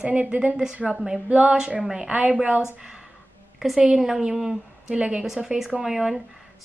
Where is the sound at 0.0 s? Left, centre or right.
Right.